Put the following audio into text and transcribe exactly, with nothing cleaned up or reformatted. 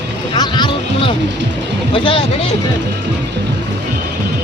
আর আর উঠবো না। হয়েছে, রেডি।